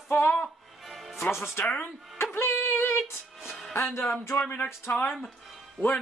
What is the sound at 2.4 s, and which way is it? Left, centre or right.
Music, left.